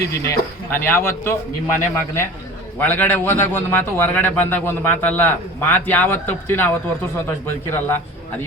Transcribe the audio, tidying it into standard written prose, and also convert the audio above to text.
ಇದ್ದೀನಿ ನಾನು ಯಾವತ್ತು ನಿಮ್ಮ ಮನೆ ಮಗನೇ. ಒಳಗಡೆ ಹೋದಾಗ ಒಂದು ಮಾತು, ಹೊರಗಡೆ ಬಂದಾಗ ಒಂದು ಮಾತಲ್ಲ. ಮಾತು ಯಾವತ್ತು ತಪ್ತೀನಿ ಅವತ್ತು ವರ್ತೂರು ಸಂತೋಷ್ ಬದುಕಿರಲ್ಲ. ಅದು.